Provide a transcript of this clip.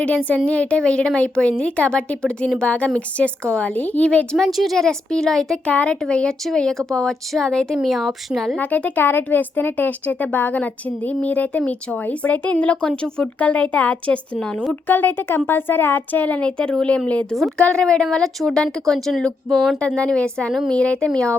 Ingredients అన్ని అయితే వేయడం అయిపోయింది కాబట్టి ఇప్పుడు దీన్ని బాగా మిక్స్ చేసుకోవాలి. ఈ వెజ్ మంచూరియా రెసిపీలో అయితే క్యారెట్ వేయొచ్చు, వేయకపోవచ్చు, అదైతే మీ ఆప్షనల్. నాకైతే క్యారెట్ వేస్తేనే టేస్ట్ అయితే బాగా నచ్చింది, మీరైతే మీ చాయిస్. ఇప్పుడైతే ఇందులో కొంచెం ఫుడ్ కలర్ అయితే యాడ్ చేస్తున్నాను. ఫుడ్ కలర్ అయితే కంపల్సరీ యాడ్ చేయాలని అయితే రూల్ ఏం లేదు. ఫుడ్ కలర్ వేయడం వల్ల చూడడానికి కొంచెం లుక్ బాగుంటుందని వేసాను, మీరైతే మీ.